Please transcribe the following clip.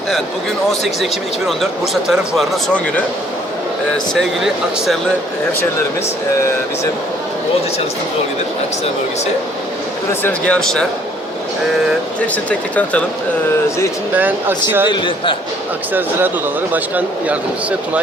Evet, bugün 18 Ekim 2014 Bursa Tarım Fuarı'nın son günü. Sevgili Akhisarlı hemşerilerimiz, bizim bolca çalıştığımız bölgedir, Akhisar bölgesi. Üreticilerimiz gelmişler. Hepsini tek tek tanıtalım. Zeytin Ben Akhisar, Sindirli. Akhisar Ziraat Odaları Başkan Yardımcısı Tunay.